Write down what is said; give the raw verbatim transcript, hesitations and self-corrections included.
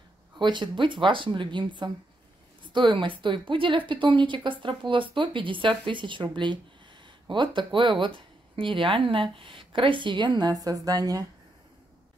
Хочет быть вашим любимцем. Стоимость той пуделя в питомнике Костропула сто пятьдесят тысяч рублей. Вот такое вот нереальное, красивенное создание.